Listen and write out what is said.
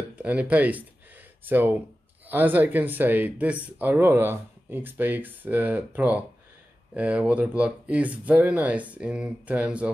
Any paste. So as I can say, this Aurora XPX Pro water block is very nice in terms of